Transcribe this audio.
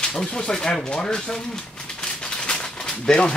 Are we supposed to add water or something? They don't